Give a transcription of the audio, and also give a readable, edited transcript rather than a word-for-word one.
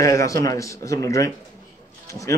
Has something to drink. It's